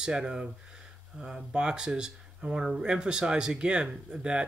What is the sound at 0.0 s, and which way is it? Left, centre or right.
Speech, centre.